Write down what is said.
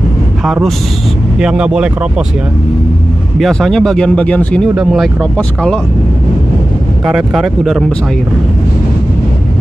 Harus ya nggak boleh keropos ya. Biasanya bagian-bagian sini udah mulai keropos kalau karet-karet udah rembes air.